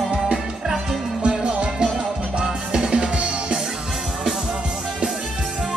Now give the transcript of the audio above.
รักจริงไม่รอเพราะเรามันบาง